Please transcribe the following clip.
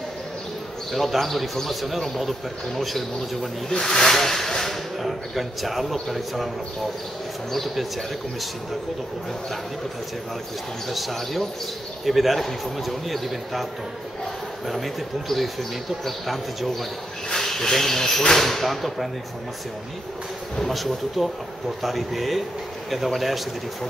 Però dando l'informazione era un modo per conoscere il mondo giovanile, per agganciarlo, per iniziare un rapporto. Mi fa molto piacere come sindaco, dopo 20 anni, poter celebrare questo anniversario e vedere che l'Informagiovani è diventato veramente il punto di riferimento per tanti giovani che vengono non solo ogni tanto a prendere informazioni, ma soprattutto a portare idee e ad avvalersi dell'informazione.